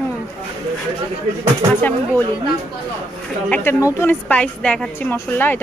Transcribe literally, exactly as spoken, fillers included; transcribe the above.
আচ্ছা আমি বলি, একটা নতুন স্পাইস দেখাচ্ছি মশলা, এটা।